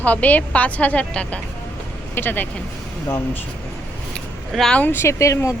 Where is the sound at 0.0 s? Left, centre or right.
Left.